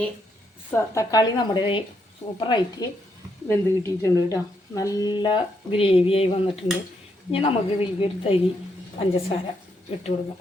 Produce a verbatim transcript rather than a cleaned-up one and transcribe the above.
തക്കാളി നമ്മുടെ സൂപ്പറായിട്ട് വെന്ത് കിട്ടിയിട്ടുണ്ട് കേട്ടോ. നല്ല ഗ്രേവിയായി വന്നിട്ടുണ്ട്. ഇനി നമുക്ക് ഇതിലേക്ക് ഒരു തരി പഞ്ചസാര ഇട്ട് കൊടുക്കാം.